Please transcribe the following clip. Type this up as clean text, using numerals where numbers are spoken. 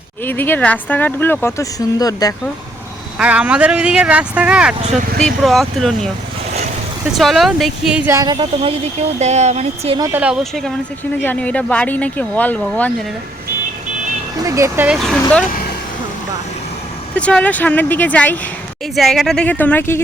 এইদিকের রাস্তাঘাটগুলো কত সুন্দর দেখো, আর আমাদের ওইদিকের রাস্তাঘাট সত্যি পুরো অতুলনীয়। তো চলো দেখি এই জায়গাটা, তোমরা যদি কেউ মানে চেনো তাহলে অবশ্যই কমেন্ট সেকশনে জানিও। এটা বাড়ি নাকি হল ভগবান জানে, কিন্তু গেটটা বেশ সুন্দর। তো চলো সামনের দিকে যাই। এই জায়গাটা দেখে তোমরা কি কি